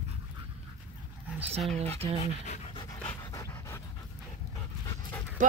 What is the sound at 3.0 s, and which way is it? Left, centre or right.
Dog, centre.